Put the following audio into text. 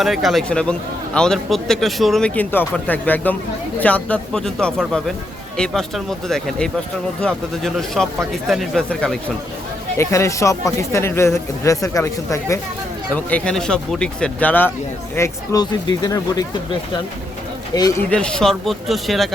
Collection এবং আমাদের প্রত্যেকটা শোরুমে কিন্তু অফার থাকবে, একদম চাঁদ রাত পর্যন্ত অফার পাবেন। এই পাঁচটার মধ্যে দেখেন, এই পাঁচটার মধ্যে আপনাদের জন্য সব পাকিস্তানি ড্রেসের কালেকশন। এখানে সব পাকিস্তানি ড্রেসের কালেকশন থাকবে এবং এখানে সব বুটিক্সের, যারা এক্সক্লুসিভ ডিজাইনের বুটিক্সের ড্রেস চান, এই ঈদের সর্বোচ্চ সেরা।